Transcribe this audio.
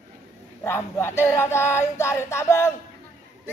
Rambate rata ayu tarik tambang.